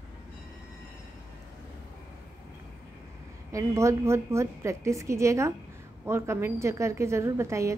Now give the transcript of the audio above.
And बहुत बहुत बहुत प्रैक्टिस कीजिएगा और कमेंट करके ज़रूर बताइएगा।